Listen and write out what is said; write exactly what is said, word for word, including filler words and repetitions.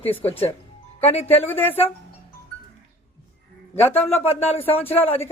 తీసుకొచ్చారు. కానీ తెలుగుదేశం గతంలో పద్నాలుగు సంవత్సరాలు అధికారం.